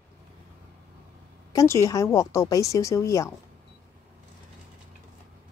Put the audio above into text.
跟住喺鑊度畀少少油。